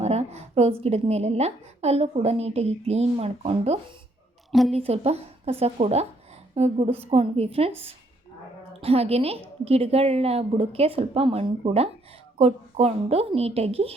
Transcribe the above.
ಮರ, ರೋಸ್ ಗಿಡದ ಮೇಲೆಲ್ಲ. ಅಲ್ಲೂ ಕೂಡ ನೀಟಾಗಿ ಕ್ಲೀನ್ ಮಾಡಿಕೊಂಡು ಅಲ್ಲಿ ಸ್ವಲ್ಪ ಕಸ ಕೂಡ ಗುಡಿಸ್ಕೊಂಡ್ವಿ ಫ್ರೆಂಡ್ಸ್. ಹಾಗೆಯೇ ಗಿಡಗಳ ಬುಡಕ್ಕೆ ಸ್ವಲ್ಪ ಮಣ್ಣು ಕೂಡ ಕೊಟ್ಕೊಂಡು ನೀಟಾಗಿ.